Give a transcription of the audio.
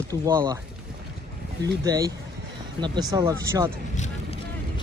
Готувала людей, написала в чат.